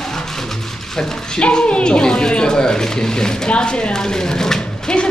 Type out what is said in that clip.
它其实重点就是最后要有一个天线的感觉。了解了解。天线。